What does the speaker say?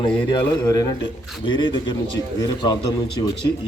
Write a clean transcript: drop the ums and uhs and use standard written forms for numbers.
మన ఏరియాలో ఎవరైనా వేరే దగ్గర నుంచి, వేరే ప్రాంతం నుంచి వచ్చి.